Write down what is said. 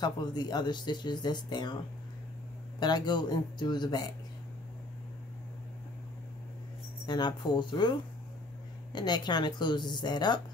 Couple of the other stitches that's down, but I go in through the back and I pull through, and that kind of closes that up.